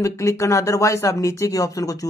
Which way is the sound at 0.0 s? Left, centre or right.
Left.